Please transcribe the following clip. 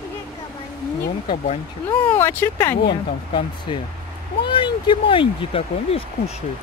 Вон кабанчик. Ну, очертания. Вон там в конце. Маленький-маленький такой, он, видишь, кушает.